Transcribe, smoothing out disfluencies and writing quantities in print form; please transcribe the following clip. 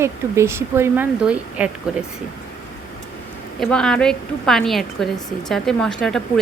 একটু বেশি পরিমাণ দই অ্যাড করেছি এবং আরও একটু পানি অ্যাড করেছি যাতে মশলাটা পুড়ে।